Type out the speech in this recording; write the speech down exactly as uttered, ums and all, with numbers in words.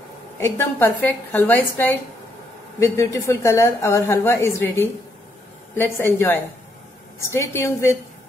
Ekdam perfect halwa style with beautiful color, our halwa is ready. Let's enjoy. Stay tuned with.